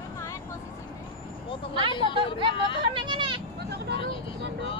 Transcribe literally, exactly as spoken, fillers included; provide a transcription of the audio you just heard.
Main posisinya. Main motor, eh motor neng ini. Motor dulu.